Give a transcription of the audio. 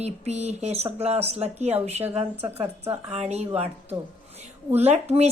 BP हे सगळं असलं की औषधांचा खर्च आणि वाढतो. उलट मी.